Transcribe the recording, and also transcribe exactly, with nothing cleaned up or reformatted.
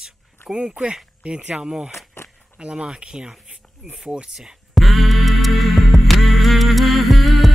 Comunque rientriamo alla macchina, forse.